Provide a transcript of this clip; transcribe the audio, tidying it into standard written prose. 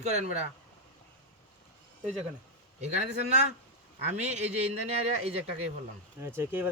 করেন বেড়া। এই যেখানে। এখানে দিছেন না, আমি এই যে ইন্দানি আরিয়া এই যে একটা খেয়ে ফেললাম। আচ্ছা, কি?